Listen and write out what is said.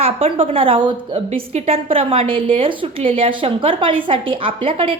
आपण बघणार आहोत बिस्किटांप्रमाणे लेअर सुटलेल्या शंकरपाळीसाठी आपल्याकडे.